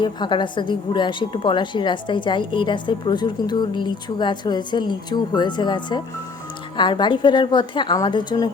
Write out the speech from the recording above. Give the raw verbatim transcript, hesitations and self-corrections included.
ফাঁকা রাস্তা দিয়ে ঘুরে আসি, একটু পলাশির রাস্তায় যাই। এই রাস্তায় প্রচুর কিন্তু লিচু গাছ হয়েছে, লিচু হয়েছে গাছে। আর বাড়ি ফেরার পথে আমাদের জন্য।